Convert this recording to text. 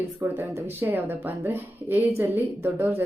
ತಿಳಿಸ್ಕೊಡ್ತಾರೆ ಅಂತ ವಿಷಯ ಯಾವುದಪ್ಪ ಅಂದರೆ, ಏಜಲ್ಲಿ ದೊಡ್ಡವ್ರ.